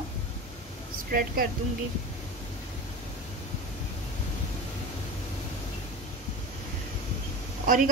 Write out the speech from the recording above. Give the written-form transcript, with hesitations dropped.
Spread कर दूंगी।